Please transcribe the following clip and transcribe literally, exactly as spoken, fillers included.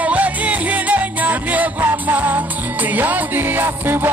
Wedi hine nyame guama. Meyɛ wo de afi.